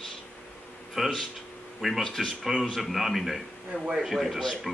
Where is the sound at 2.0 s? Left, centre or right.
Centre.